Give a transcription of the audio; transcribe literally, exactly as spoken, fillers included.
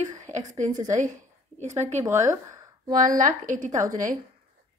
Expenses है। यसमा के भयो? One lakh eighty thousand है।